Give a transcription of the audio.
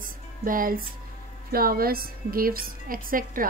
Bells, flowers, gifts, etc.